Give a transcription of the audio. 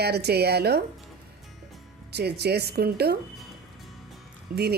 తయారు చేయాలో చేసుకుంటూ దీని.